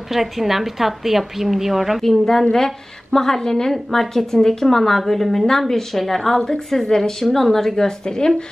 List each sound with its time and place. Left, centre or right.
0.1 s a woman's voice: centre
2.0 s a woman's voice: centre
4.3 s a woman's voice: centre
4.6 s a woman's voice: centre
7.7 s a woman's voice: left